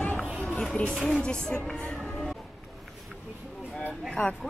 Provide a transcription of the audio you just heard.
И 3,70. Какой?